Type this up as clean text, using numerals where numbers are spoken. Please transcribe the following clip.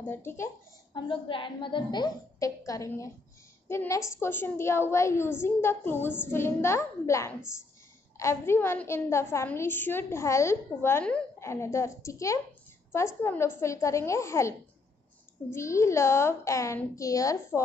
ठीक है, हम लोग ग्रैंड मदर पे टिक करेंगे। फिर नेक्स्ट क्वेश्चन दिया हुआ है, using the clues fill in the blanks, everyone in the family should help one another. ठीक है, फर्स्ट में हम लोग फिल करेंगे help. We love and care for।